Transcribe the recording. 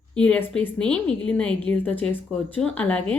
ఈ రెసిపీస్ని మిగిలిన ఇడ్లీలతో చేసుకోవచ్చు. అలాగే.